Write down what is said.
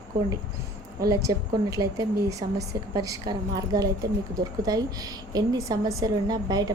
చెప్పుకోండి. అలా చెప్పుకున్నట్లయితే మీ సమస్యకు పరిష్కార మార్గాలు అయితే మీకు దొరుకుతాయి. ఎన్ని సమస్యలున్నా బయట.